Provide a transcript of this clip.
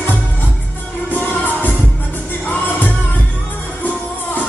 أكتر ما بدي أعطي عيونك.